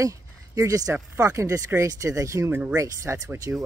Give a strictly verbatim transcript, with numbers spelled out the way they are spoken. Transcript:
You're just a fucking disgrace to the human race. That's what you are.